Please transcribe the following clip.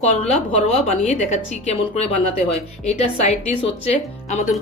করলা ভরোয়া বানিয়ে দেখাচ্ছি কেমন করে বানাতে হয়। এটা সাইড ডিশ হচ্ছে আমাদের।